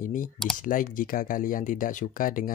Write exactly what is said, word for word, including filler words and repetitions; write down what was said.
Ini, dislike jika kalian tidak suka dengan.